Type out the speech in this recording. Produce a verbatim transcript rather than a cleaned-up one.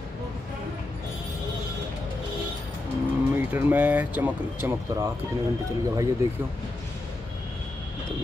Metre में चमक चमक तो रहा, कितने घंटे चल गया भाई ये देखियो। तो।